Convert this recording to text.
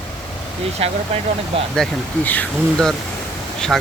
এই সাগরের পানিটা অনেক বার। দেখেন কি সুন্দর।